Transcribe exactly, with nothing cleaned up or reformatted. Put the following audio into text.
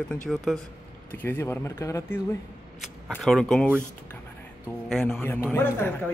Están chidotas. ¿Te quieres llevar merca gratis, güey? Ah, cabrón, ¿cómo, güey? Tu cámara, tú. Eh, no, no mames.